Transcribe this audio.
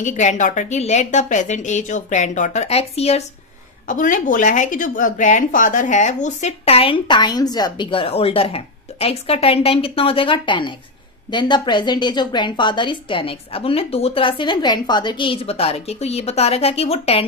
Grand daughter की, let the present age of granddaughter x years. अब उन्होंने बोला है कि जो ग्रैंड फादर है वो उससे 10 टाइम्स बिगर ओल्डर है, तो एक्स का 10 टाइम कितना हो जाएगा, 10x। Then the present age of grandfather is 10x। अब उन्होंने दो तरह से ना ग्रैंड फादर की एज बता रखी है, तो ये बता रखा है कि वो 10